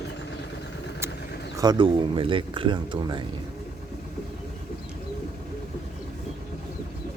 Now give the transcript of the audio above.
เขาดูหมายเลขเครื่องตรงไหน